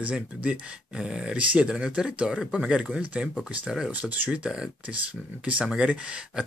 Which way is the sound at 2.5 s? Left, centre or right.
Right.